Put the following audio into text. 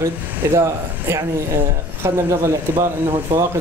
إذا يعني أخذنا بنظر الاعتبار انه الفواقد.